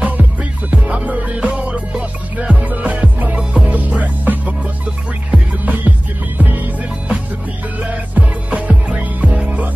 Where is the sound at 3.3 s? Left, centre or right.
Right.